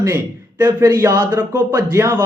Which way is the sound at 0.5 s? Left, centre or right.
Right.